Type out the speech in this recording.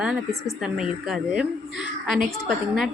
அந்த பிசுபிசு தன்மை இருக்காது. நெக்ஸ்ட் பார்த்திங்கன்னா.